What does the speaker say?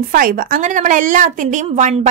5. അങ്ങനെ നമ്മൾ എല്ലാത്തിന്റെയും 1.